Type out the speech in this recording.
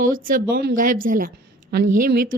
पाऊचचा bomb गायब झाला आणि हे मी.